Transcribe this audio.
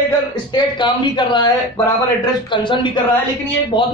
State काम भी कर रहा है, बराबर एड्रेस कंसर्न भी कर रहा है, लेकिन ये एक बहुत।